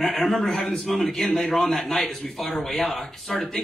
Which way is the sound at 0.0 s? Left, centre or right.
Centre.